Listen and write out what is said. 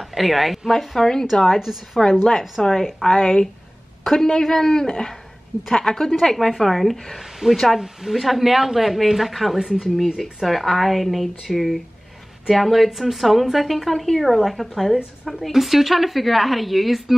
Anyway, my phone died just before I left, so I couldn't even, I couldn't take my phone, which I've now learnt means I can't listen to music. So I need to download some songs, I think, on here, or like a playlist or something. I'm still trying to figure out how to use